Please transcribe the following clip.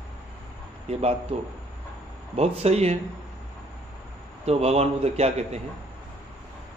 ये बात तो बहुत सही है। तो भगवान बुद्ध क्या कहते हैं?